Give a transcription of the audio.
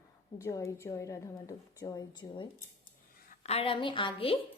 জয় জয় রাধা মাধব, জয় জয়। আর আমি আগে